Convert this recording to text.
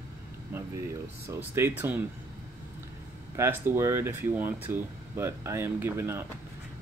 My videos. So stay tuned. Pass the word if you want to, but I am giving out.